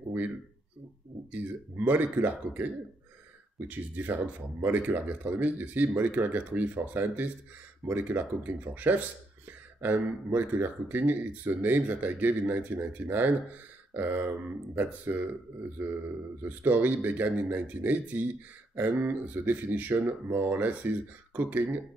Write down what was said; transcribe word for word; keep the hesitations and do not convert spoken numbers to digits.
Will, is molecular cooking, which is different from molecular gastronomy. You see, molecular gastronomy for scientists, molecular cooking for chefs. And molecular cooking, it's the name that I gave in nineteen ninety-nine. Um, but the, the, the story began in nineteen eighty, and the definition more or less is cooking.